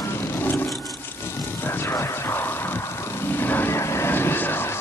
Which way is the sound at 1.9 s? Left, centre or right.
Left.